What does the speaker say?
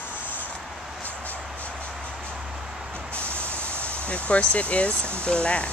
And of course it is black.